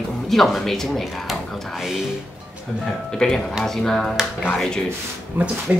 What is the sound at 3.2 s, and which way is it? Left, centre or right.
Speech, centre.